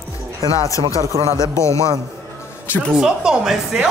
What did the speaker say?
Renato, você é um cara Coronado é bom, mano. Tipo, eu não sou bom, mas você é